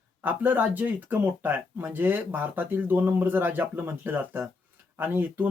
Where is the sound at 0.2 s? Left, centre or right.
Right.